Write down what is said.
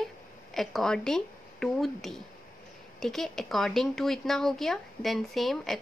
According to the, ठीक है, according to इतना हो गया। Then same.